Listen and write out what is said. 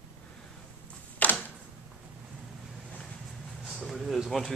So it is 1, 2,